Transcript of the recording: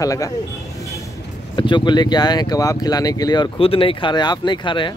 लगा। बच्चों को लेके आए हैं कबाब खिलाने के लिए और खुद नहीं खा रहे हैं, आप नहीं खा रहे हैं।